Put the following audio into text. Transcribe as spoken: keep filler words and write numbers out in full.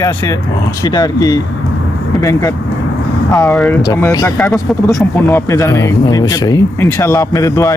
আসে সেটা আর কি ব্যাংক কার্ড। আর আমাদের কাগজপত্র তো সম্পূর্ণ আপনি জানেন। অবশ্যই। ইনশাল্লাহ আপনাদের দোয়া।